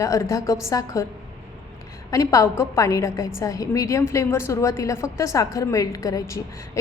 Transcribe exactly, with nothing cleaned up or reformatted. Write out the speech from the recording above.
अर्धा कप साखर आणि पाव कप पाणी टाकायचं आहे. मीडियम फ्लेमवर सुरुवातीला फक्त साखर मेल्ट करायची.